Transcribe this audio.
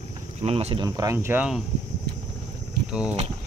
Cuman masih dalam keranjang. Tuh.